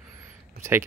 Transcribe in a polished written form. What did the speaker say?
I've taken